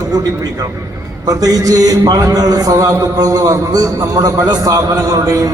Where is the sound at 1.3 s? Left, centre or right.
Right.